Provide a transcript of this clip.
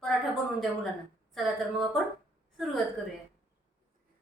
पराठा बनवून द्या मुलांना. चला तर मग आपण सुरुवात करूया.